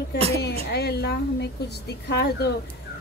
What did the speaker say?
करें, ऐ अल्लाह हमें कुछ दिखा दो।